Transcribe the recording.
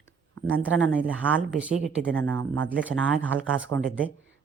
ನಂತರ ನಾನು ಇಲ್ಲಿ ಹಾಲು ಬಿಸಿಗಿಟ್ಟಿದ್ದೆ. ನಾನು ಮೊದಲೇ ಚೆನ್ನಾಗಿ ಹಾಲು ಕಾಸ್ಕೊಂಡಿದ್ದೆ.